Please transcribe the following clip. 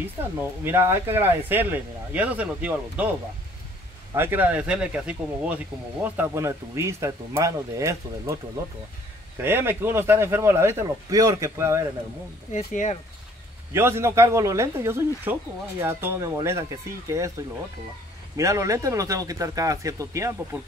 Vista, no, mira, hay que agradecerle, mira, y eso se los digo a los dos, va. Hay que agradecerle que así como vos y como vos estás bueno de tu vista, de tus manos, de esto, del otro, del otro, va. Créeme que uno estar enfermo de la vista es lo peor que puede haber en el mundo. Es cierto. Yo si no cargo los lentes, yo soy un choco, va. Ya todos me molestan que sí, que esto y lo otro, va. Mira, los lentes me los tengo que quitar cada cierto tiempo porque